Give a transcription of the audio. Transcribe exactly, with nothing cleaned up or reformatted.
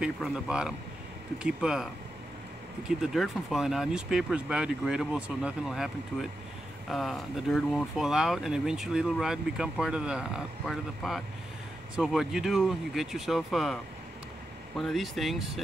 Paper on the bottom to keep uh, to keep the dirt from falling out. Newspaper is biodegradable, so nothing will happen to it. Uh, the dirt won't fall out, and eventually it'll rot and become part of the uh, part of the pot. So what you do, you get yourself uh, one of these things.